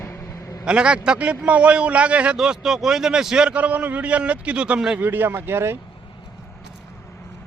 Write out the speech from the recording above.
અને કાંઈક તકલીફમાં હોય એવું લાગે છે દોસ્તો. કોઈ તમે શેર કરવાનું વિડીયો નથી કીધું તમને વિડીયામાં ક્યારેય.